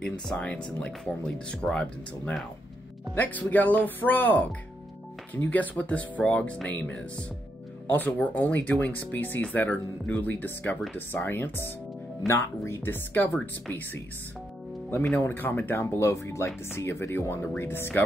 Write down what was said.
in science and like formally described until now. Next, we got a little frog. Can you guess what this frog's name is? Also, we're only doing species that are newly discovered to science, not rediscovered species. Let me know in a comment down below if you'd like to see a video on the rediscovered.